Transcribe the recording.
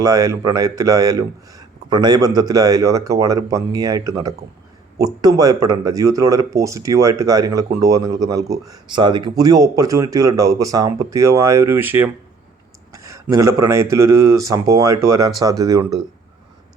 ആയാലും പ്രണയത്തിലായാലും പ്രണയബന്ധത്തിലായാലും അതൊക്കെ വളരെ ഭംഗിയായിട്ട് നടക്കും. ഒട്ടും ഭയപ്പെടേണ്ട. ജീവിതത്തിൽ വളരെ പോസിറ്റീവായിട്ട് കാര്യങ്ങളെ കൊണ്ടുപോകാൻ നിങ്ങൾക്ക് സാധിക്കും. പുതിയ ഓപ്പർച്യൂണിറ്റികളുണ്ടാവും. ഇപ്പോൾ സാമ്പത്തികമായ ഒരു വിഷയം നിങ്ങളുടെ പ്രണയത്തിലൊരു സംഭവമായിട്ട് വരാൻ സാധ്യതയുണ്ട്.